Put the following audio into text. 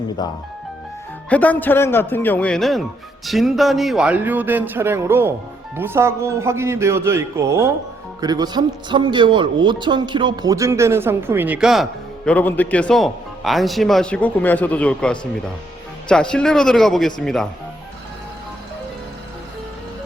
해당 차량 같은 경우에는 진단이 완료된 차량으로 무사고 확인이 되어져 있고, 그리고 3개월 5,000km 보증되는 상품이니까 여러분들께서 안심하시고 구매하셔도 좋을 것 같습니다. 자, 실내로 들어가 보겠습니다.